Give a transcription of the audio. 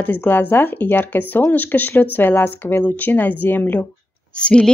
В глазах, и яркое солнышко шлет свои ласковые лучи на землю. С